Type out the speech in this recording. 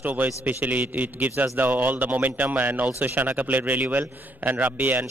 Over especially, it gives us all the momentum, and also Shanaka played really well, and Rabbi and